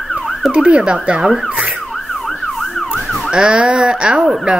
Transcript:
What do you be about now? I don't know.